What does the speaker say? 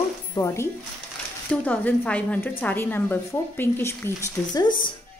Body 2500. Saree number 4, pinkish peach this is.